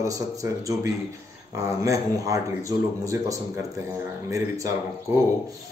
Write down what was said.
सच जो भी मैं हूँ हार्डली, जो लोग मुझे पसंद करते हैं, मेरे विचारों को।